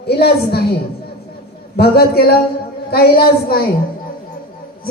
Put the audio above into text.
इलाज नाही. भगत केलं का इलाज नाही.